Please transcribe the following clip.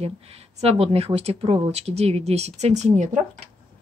Свободный хвостик проволочки 9-10 сантиметров.